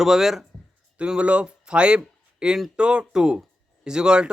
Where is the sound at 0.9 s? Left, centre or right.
Centre.